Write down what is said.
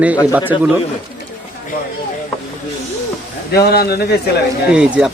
এই বাচ্চাগুলো এই যে।